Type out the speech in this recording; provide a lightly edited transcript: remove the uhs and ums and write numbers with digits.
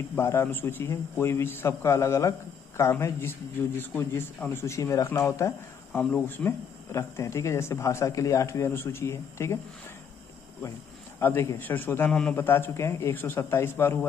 12 अनुसूची है। कोई भी सबका अलग अलग काम है, जिसको जिस अनुसूची में रखना होता है हम लोग उसमें रखते हैं, ठीक है। जैसे भाषा के लिए 8वीं अनुसूची है, ठीक है, वही। अब देखिए संशोधन हम लोग बता चुके हैं 127 बार हुआ।